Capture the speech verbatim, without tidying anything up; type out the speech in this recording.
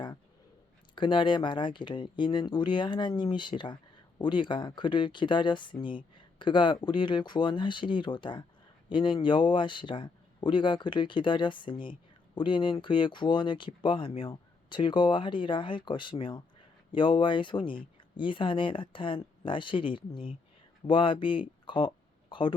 그날에 말하기를 이는 우리의 하나님이시라. 우리가 그를 기다렸으니 그가 우리를 구원하시리로다. 이는 여호와시라. 우리가 그를 기다렸으니 우리는 그의 구원을 기뻐하며 즐거워하리라 할 것이며 여호와의 손이 이 산에 나타나시리니 모압이 거, 거룩.